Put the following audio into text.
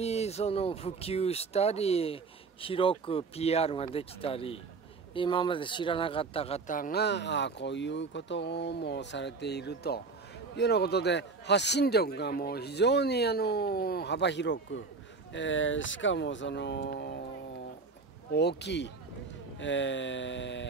その普及したり、広く PR ができたり、今まで知らなかった方が、こういうこともされているというようなことで、発信力がもう非常に幅広く、しかもその大きい、